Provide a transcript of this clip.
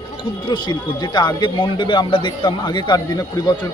ক্ষুদ্র শিল্প, যেটা আগে মণ্ডপে আমরা দেখতাম আগেকার দিনে 20 বছর।